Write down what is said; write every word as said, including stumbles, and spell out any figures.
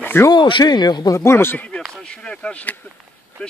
Yo şeyin yok. Buyur Mustafa. Gibi yapsan şuraya karşılıklı.